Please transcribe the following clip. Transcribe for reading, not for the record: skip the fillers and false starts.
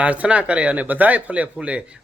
પ્રાર્થના કરે અને બધાય ફલે ફૂલે.